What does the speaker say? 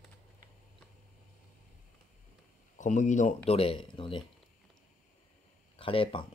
小麦の奴隷のね、カレーパン。